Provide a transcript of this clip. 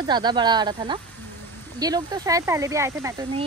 ज़्यादा बड़ा आ रहा था ना। ये लोग तो शायद पहले भी आए थे, मैं तो नहीं।